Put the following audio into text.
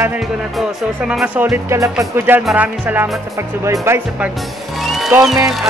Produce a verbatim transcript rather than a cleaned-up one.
Channel ko na to. So sa mga solid kalapag ko dyan, maraming salamat sa pagsubaybay, sa pag-comment.